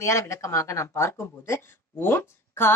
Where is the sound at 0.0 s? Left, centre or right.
Left.